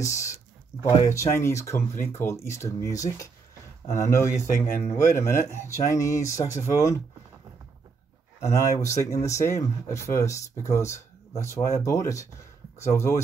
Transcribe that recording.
Is by a Chinese company called Eastern Music. And I know you're thinking, wait a minute, Chinese saxophone. And I was thinking the same at first, because that's why I bought it. Because I was always